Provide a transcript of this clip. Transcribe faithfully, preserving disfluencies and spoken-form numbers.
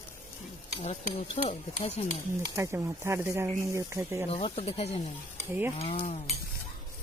আর একটু উঠো, দেখাচ্ছে না। দেখাচ্ছে, মাথার দেখা যে উঠাইতে গেল। গোবরটা দেখাচ্ছে না। হ্যাঁ। হ্যাঁ।